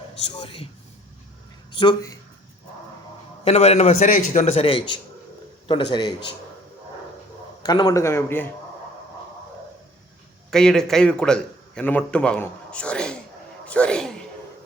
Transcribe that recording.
சூரி சூரி. என்ன பாரு, என்ன பாரு, சரியாயிடுச்சு, தொண்டை சரியாயிடுச்சு, தொண்டை சரியாயிடுச்சு. கண்ணை மட்டும் கம்மி அப்படியே. கையெடு, கை வைக்கக்கூடாது, என்னை மட்டும் பார்க்கணும். சூரி சூரி.